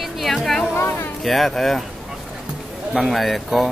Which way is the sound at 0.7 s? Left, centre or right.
Left.